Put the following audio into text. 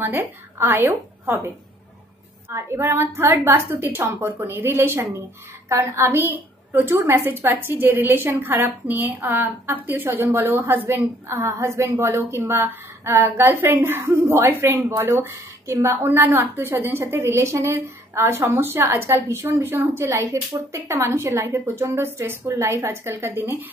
তোমাদের আয়ও হবে। আর এবার আমার থার্ড বাস্তু টিপ সম্পর্ক নিয়ে, রিলেশন নিয়ে। কারণ আমি প্রচুর মেসেজ পাচ্ছি যে রিলেশন খারাপ নিয়ে, আত্মীয় স্বজন বলো, হাজবেন্ড বলো, কিংবা গার্লফ্রেন্ড বয়ফ্রেন্ড বলো, কিংবা অন্যান্য আত্মীয় স্বজনের সাথে রিলেশনের সমস্যা আজকাল ভীষণ ভীষণ হচ্ছে লাইফে। প্রত্যেকটা মানুষের লাইফে প্রচন্ড স্ট্রেসফুল লাইফ আজকালকার দিনে।